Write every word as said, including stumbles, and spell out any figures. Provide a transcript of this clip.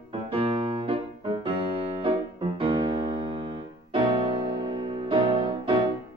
(no speech)